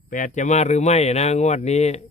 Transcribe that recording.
8จะมาหรือไม่นะงวดนี้